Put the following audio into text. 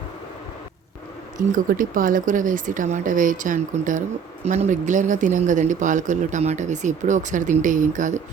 ఇంకొకటి, పాలకూర వేస్తే టమాటా వేయచ్చా అనుకుంటారు. మనం రెగ్యులర్గా తినం కదండి పాలకూరలో టమాటా వేసి, ఎప్పుడో ఒకసారి తింటే ఏం కాదు.